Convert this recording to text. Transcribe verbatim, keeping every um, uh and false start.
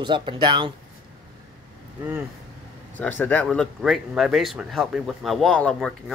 Up and down. Mm. So I said that would look great in my basement, help me with my wall I'm working on.